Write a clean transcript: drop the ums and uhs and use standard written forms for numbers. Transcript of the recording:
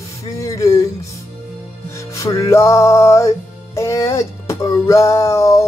Feelings fly and around.